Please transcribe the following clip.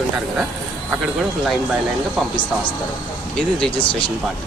ఉంటారు కదా, అక్కడ కూడా ఒక లైన్ బై లైన్గా పంపిస్తూ వస్తారు. ఇది రిజిస్ట్రేషన్ పార్ట్.